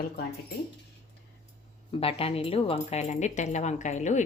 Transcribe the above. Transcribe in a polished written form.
Quantity బఠానీలు, వంకాయలు అండి, తెల్ల వంకాయలు.